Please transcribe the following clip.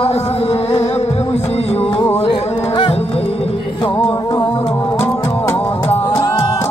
પૂછ્યું રે.